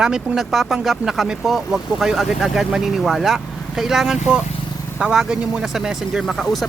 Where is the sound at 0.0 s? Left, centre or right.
Centre.